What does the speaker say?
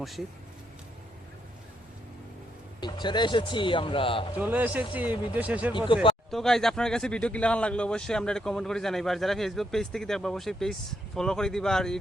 মসজিদ। চলে এসেছি আমরা, চলে এসেছি ভিডিও শেষের পথে। তো গাইজ, আপনার কাছে ভিডিও কিলাখান লাগলো অবশ্যই আমরা এটা কমেন্ট করে জানাইবা। আর যারা ফেসবুক পেজ থেকে দেখবা অবশ্যই পেজ ফলো করে দিবা, আর।